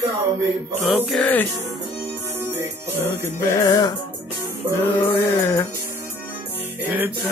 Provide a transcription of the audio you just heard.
Okay. Look at that. Oh, yeah.